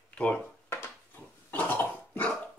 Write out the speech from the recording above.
Toll.